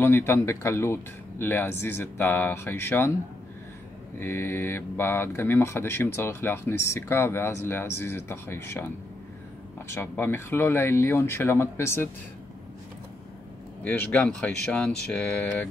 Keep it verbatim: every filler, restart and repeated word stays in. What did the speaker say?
לא ניתן בקלות להזיז את החיישן. בדגמים החדשים צריך להכניס סיכה ואז להזיז את החיישן. עכשיו, במכלול העליון של המדפסת יש גם חיישן. ש...